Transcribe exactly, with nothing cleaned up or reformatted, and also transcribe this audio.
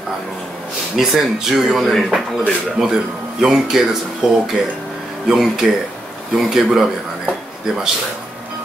あのにせんじゅうよねんのモデルがモデルのよんケーですね。フォーケー、よんケー、よんケーブラビアがね出ましたよ。